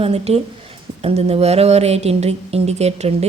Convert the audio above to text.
വന്നിട്ട് എന്തെന്ന് വേറെ വേറെ ആയിട്ട് ഇൻഡിക്കേറ്റർ ഉണ്ട്.